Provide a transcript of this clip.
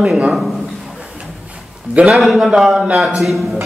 Nga gana linga nda nati.